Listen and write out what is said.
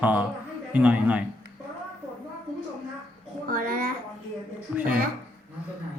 พออีกหน่อยอีกหน่อย พอแล้วนะ โอเค นะ